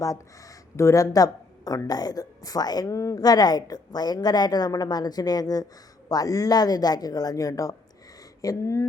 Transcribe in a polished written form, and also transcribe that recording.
ദുരന്തം ഉണ്ടായത്. ഭയങ്കരമായിട്ട് ഭയങ്കരമായിട്ട് നമ്മുടെ മനസ്സിനെ അങ്ങ് വല്ലാതെ ഇതാക്കി കളഞ്ഞു കേട്ടോ.